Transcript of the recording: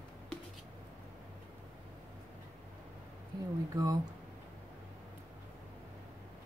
Here we go.